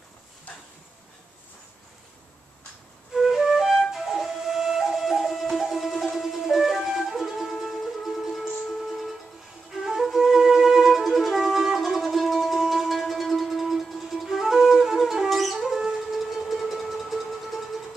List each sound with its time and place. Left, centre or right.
0.5 s a sound: left
3.2 s flute: centre
9.8 s music: centre